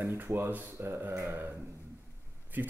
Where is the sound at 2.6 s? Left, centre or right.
Right.